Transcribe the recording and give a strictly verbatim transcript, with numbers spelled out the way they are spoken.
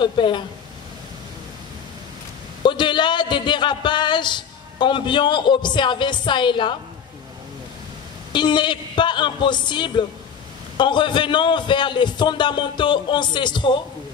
Père. Au-delà des dérapages ambiants observés çà et là, il n'est pas impossible, en revenant vers les fondamentaux ancestraux,